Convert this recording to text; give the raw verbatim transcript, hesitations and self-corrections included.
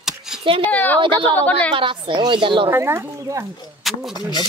ওই দল আছে, ওই দল।